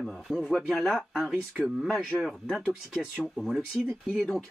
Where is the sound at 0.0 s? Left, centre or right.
Centre.